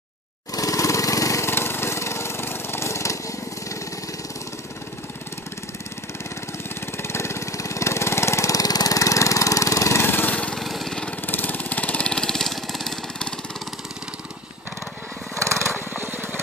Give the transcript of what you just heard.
(no speech)